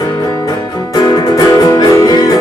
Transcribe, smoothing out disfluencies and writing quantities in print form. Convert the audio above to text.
And you